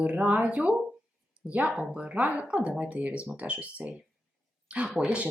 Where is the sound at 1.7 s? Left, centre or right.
Centre.